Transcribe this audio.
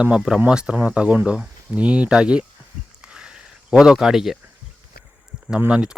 ನಮ್ಮ ಬ್ರಹ್ಮಾಸ್ತ್ರನ ತಗೊಂಡು ನೀಟಾಗಿ ಹೋದೋ ಕಾಡಿಗೆ. ನಮ್ಮನ್ನ.